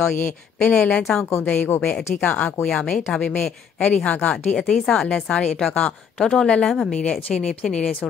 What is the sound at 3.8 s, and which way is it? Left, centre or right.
Speech, left.